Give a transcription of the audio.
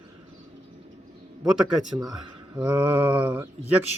Вот така ціна. Якщо